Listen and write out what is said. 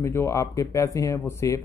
में जो आपके पैसे हैं वो सेफ।